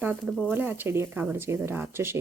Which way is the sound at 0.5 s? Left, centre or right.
Right.